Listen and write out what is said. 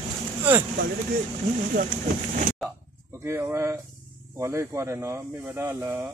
Okay အဝဲဝါလေကွာတယ်နော်မိဝဒါလာ။